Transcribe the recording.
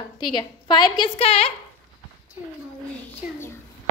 ठीक है। 5 किसका है?